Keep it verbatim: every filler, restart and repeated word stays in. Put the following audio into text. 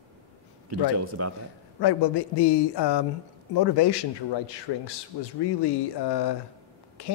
Could you Right. tell us about that? Right. Well, the, the um, motivation to write Shrinks was really uh, came.